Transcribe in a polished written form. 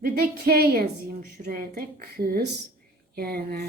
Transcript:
Bir de K yazayım şuraya da, kız. Yani.